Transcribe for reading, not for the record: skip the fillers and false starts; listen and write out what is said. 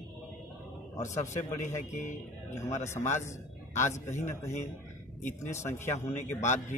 और सबसे बड़ी है कि जो हमारा समाज आज कहीं ना कहीं इतनी संख्या होने के बाद भी।